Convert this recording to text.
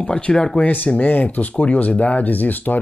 Compartilhar conhecimentos, curiosidades e histórias.